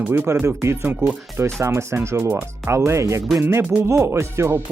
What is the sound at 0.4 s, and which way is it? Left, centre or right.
Speech, right.